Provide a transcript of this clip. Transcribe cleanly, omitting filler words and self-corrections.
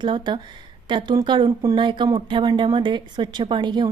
होता त्यातून काढून पुन्हा एका मोठ्या भांड्यामध्ये स्वच्छ पाणी घेऊन.